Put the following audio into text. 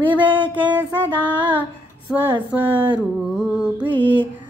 विवेके सदा स्वस्वरूपी.